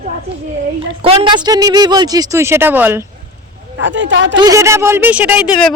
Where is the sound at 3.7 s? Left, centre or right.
Right.